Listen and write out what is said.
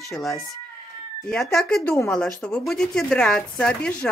Началась. Я так и думала, что вы будете драться, обижаться.